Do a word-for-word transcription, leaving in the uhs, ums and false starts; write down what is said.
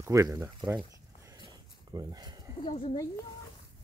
Кведы, да, правильно? Кведы. Я уже наела.